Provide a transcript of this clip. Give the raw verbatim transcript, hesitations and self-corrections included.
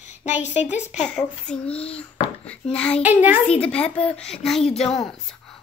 Now you see this pepper. See? Now you And now see the pepper. Now you don't.